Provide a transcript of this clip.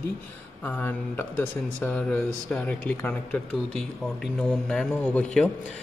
And the sensor is directly connected to the Arduino Nano over here.